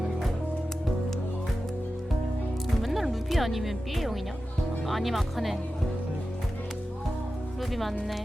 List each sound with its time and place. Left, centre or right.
2.8 s speech: centre